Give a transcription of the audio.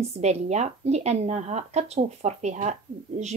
بالنسبة ليا لأنها كتوفر فيها.